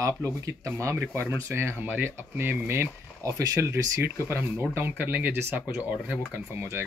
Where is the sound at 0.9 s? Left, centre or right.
Right.